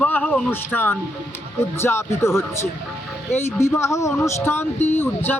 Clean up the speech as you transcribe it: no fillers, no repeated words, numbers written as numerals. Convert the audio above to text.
বিবাহ অনুষ্ঠান উদযাপিত হচ্ছে। এই বিবাহ অনুষ্ঠানটি উদযাপিত।